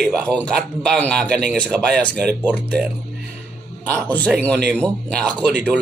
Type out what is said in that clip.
Ba akong katbang nga kaning sa kabayas nga reporter. Ah, unsa ingon nimo nga ako ni?